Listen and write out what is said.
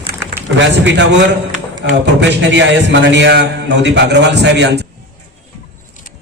व्यासपीठावर probationary IAS माननीय नवदीप अग्रवाल साहेब यांचं.